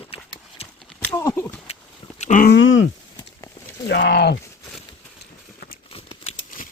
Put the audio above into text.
야.